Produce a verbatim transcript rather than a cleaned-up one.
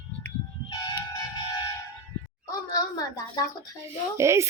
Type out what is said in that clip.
ও মা, ও মা, দাদা কোথায় গো? এই।